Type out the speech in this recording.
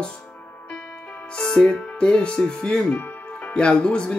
Ter-se firme, e a luz.